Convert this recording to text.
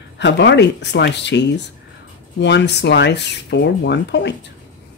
Havarti sliced cheese, 1 slice for 1 point.